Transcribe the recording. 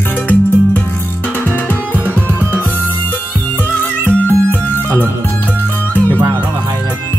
Alo, cái vang là rất là hay nha.